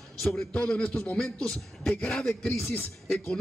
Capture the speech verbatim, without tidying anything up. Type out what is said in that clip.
Sobre todo en estos momentos de grave crisis económica.